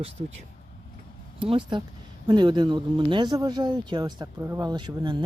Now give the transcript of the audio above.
Ростуть. Ось так. Вони один одному не заважають. Я ось так прорвала, щоб вони не